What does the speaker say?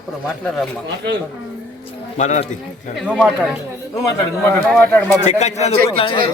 మాట్లాడరమ్మా. మాట్లాడుతీ. నువ్వు మాట్లాడు, నువ్వు మాట్లాడు, నువ్వు మాట్లాడు. చెక్ వచ్చినందుకు.